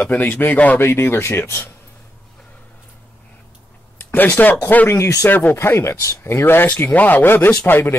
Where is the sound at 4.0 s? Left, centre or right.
Left.